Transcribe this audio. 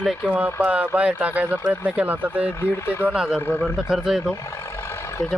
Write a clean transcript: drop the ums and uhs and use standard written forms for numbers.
किंवा बाहेर टाकायचा प्रयत्न केला तर ते 1,500 ते 2,000 रुपयापर्यंत खर्च येतो. त्याच्या.